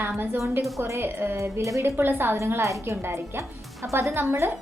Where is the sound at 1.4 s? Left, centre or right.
Right.